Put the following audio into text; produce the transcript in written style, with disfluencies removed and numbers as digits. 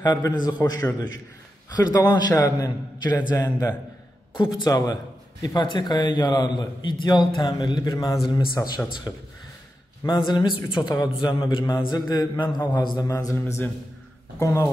Hər birinizi xoş gördük. Xırdalan şəhərinin girəcəyində kupçalı, ipotekaya yararlı, ideal təmirli bir mənzilimiz satışa çıxıb. Mənzilimiz 3 otağa düzəlmə bir mənzildir. Mən hal-hazırda mənzilimizin qonaq